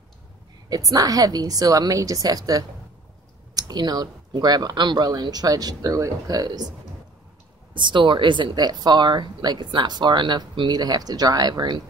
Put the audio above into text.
It's not heavy, so I may just have to, you know, grab an umbrella and trudge through it because the store isn't that far. Like, it's not far enough for me to have to drive or anything.